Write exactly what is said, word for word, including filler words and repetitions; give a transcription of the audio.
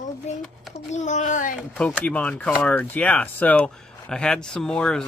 Open Pokemon. Pokemon cards. Yeah, so I had some more of